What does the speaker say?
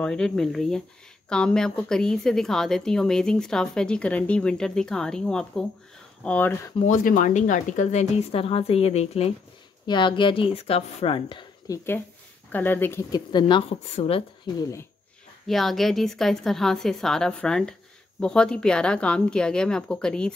Embroidered मिल रही है। काम मैं आपको करीब से दिखा देती हूँ। अमेजिंग स्टफ़ है जी, करंडी विंटर दिखा रही हूँ आपको और most demanding articles हैं जी। इस तरह से ये देख लें, ये आ गया जी इसका फ्रंट, ठीक है। कलर देखें कितना खूबसूरत, ये लें, ये आ गया जी इसका इस तरह से सारा फ्रंट, बहुत ही प्यारा काम किया गया। मैं आपको करीब।